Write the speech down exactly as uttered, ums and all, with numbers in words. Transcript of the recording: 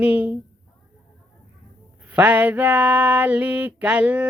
ফাযালিকাল।